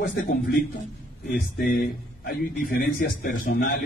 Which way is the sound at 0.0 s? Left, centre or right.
Left.